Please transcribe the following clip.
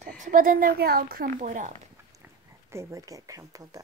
But then they'll get all crumpled up. They would get crumpled up.